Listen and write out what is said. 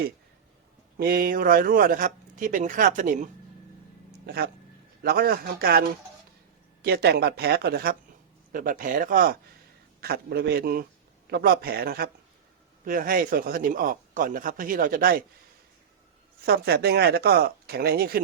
มีรอยรั่วนะครับที่เป็นคราบสนิม นะครับ เราก็จะทำการ เจียแต่งบาดแผลก่อนนะครับเปิดบาดแผลแล้วก็ ขัดบริเวณ รอบๆแผลนะครับ เพื่อให้ส่วนของสนิมออกก่อนนะครับ เพื่อที่เราจะได้ ซ่อมแซมได้ง่าย แล้วก็แข็งแรงยิ่งขึ้น